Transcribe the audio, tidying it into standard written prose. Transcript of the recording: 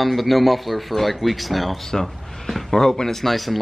With no muffler for like weeks now, so we're hoping it's nice and